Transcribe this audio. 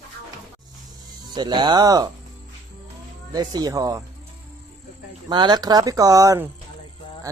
เสร็จแล้ว ได้สี่ห่อ มาแล้วครับพี่กรณ์